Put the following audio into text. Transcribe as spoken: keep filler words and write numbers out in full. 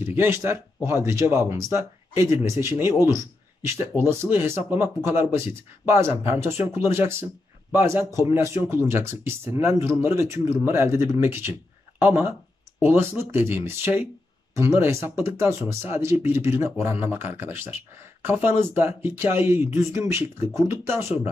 Gençler. O halde cevabımız da Edirne seçeneği olur. İşte olasılığı hesaplamak bu kadar basit. Bazen permütasyon kullanacaksın. Bazen kombinasyon kullanacaksın. İstenilen durumları ve tüm durumları elde edebilmek için. Ama olasılık dediğimiz şey bunları hesapladıktan sonra sadece birbirine oranlamak arkadaşlar. Kafanızda hikayeyi düzgün bir şekilde kurduktan sonra.